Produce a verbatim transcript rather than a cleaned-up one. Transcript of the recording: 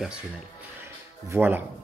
Personnel. Voilà.